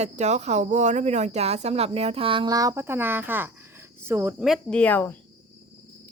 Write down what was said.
เจาะเข่าบอนะพี่น้องจ๋าสำหรับแนวทางลาวพัฒนาค่ะ สูตรเม็ดเดียว